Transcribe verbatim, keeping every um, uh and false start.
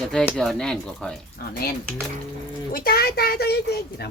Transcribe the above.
กระเทยสิอ่อนแอนกว่าข่อย อ่อนแอน อืม อุ้ยตายตายตายตาย.